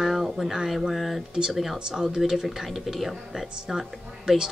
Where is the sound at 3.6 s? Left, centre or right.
Centre.